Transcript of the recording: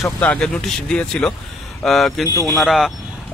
সপ্তাহ আগে নোটিশ দিয়েছিল, কিন্তু ওনারা